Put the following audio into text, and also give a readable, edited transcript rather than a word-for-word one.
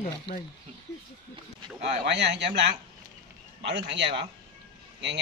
Rồi quay nha, cho em lặng. Bảo đứng thẳng dài Bảo. Ngang.